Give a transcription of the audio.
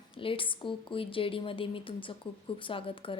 Let's cook with जेडीमध्ये मी तुमचं खूप खूप स्वागत करत.